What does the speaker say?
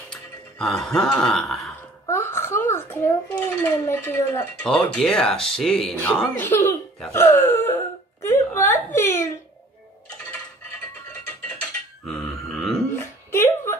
Ajá. Ajá, creo que me he metido la... Oh, yeah, sí, ¿no? ¿Qué haces? ¡Qué fácil! ¡Qué